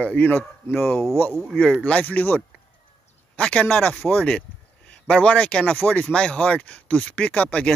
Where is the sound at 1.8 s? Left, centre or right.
Left.